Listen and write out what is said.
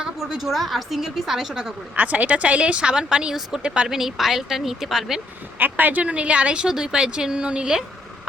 টাকা পড়বে জোড়া, আর সিঙ্গেল পিস 250 টাকা করে। আচ্ছা, এটা চাইলে সাবান পানি ইউজ করতে পারবেন, এই পায়েলটা নিতে পারবেন। এক পায়ের জন্য নিলে 250, দুই পায়ের জন্য নিলে।